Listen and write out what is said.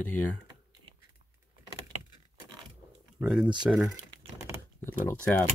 Here, right in the center, that little tab.